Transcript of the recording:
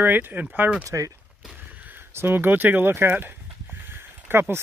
And pyrrhotite. So we'll go take a look at a couple